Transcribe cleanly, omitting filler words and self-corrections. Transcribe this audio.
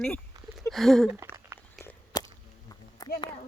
นี่ เนี่ย